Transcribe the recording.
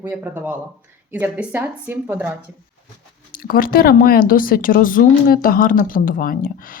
Я продавала. І 57 квадратів. Квартира має досить розумне та гарне планування.